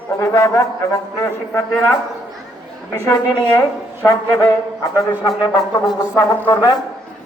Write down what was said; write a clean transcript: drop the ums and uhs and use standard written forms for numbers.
অভিভাবক এবং প্রিয় শিক্ষার্থীরা, বিষয়টি নিয়ে সংক্ষেপে আপনাদের সামনে বক্তব্য উপস্থাপন করবেন।